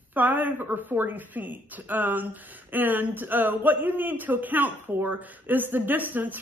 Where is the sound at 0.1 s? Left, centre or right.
Right.